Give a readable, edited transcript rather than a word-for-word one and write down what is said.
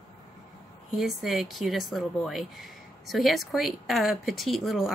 He is the cutest little boy. So he has quite petite little